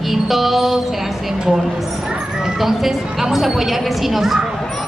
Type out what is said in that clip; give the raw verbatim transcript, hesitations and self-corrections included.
Y todos se hacen bolas. Entonces, vamos a apoyar, vecinos.